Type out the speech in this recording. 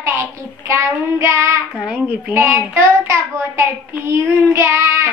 Packet खाऊंगा, खाएंगे पिएंगे, पेट्रोल का बोतल पीऊंगा।